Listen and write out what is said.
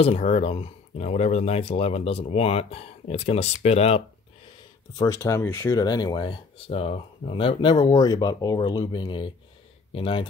Doesn't hurt them. You know, whatever the 1911 doesn't want, it's going to spit out the first time you shoot it anyway. So, you know, never worry about over lubing a 9.